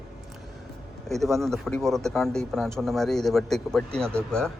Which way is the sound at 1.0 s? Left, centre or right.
Centre.